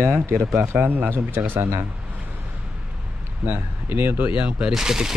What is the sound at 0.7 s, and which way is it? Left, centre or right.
Speech, right.